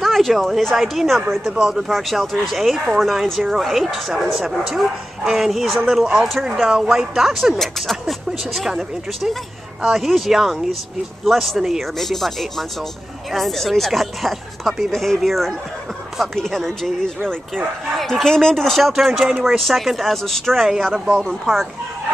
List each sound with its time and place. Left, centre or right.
0.0 s a woman's voice: centre
20.5 s speech: centre